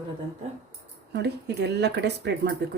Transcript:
ಅಂತ ನೋಡಿ, ಹೀಗೆಲ್ಲ ಕಡೆ ಸ್ಪ್ರೆಡ್ ಮಾಡಬೇಕು.